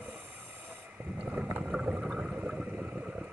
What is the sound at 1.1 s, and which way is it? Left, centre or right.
Boat, centre.